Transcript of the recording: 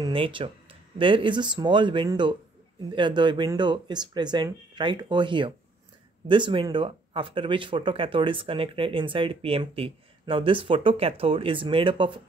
Nature. There is a small window. The window is present right over here. This window, after which photocathode is connected inside PMT. Now this photocathode is made up of